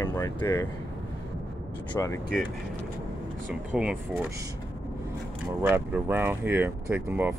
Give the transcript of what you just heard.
Right there to try to get some pulling force. I'm gonna wrap it around here, take them off.